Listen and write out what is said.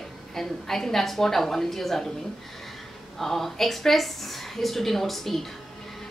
And I think that's what our volunteers are doing. Express is to denote speed.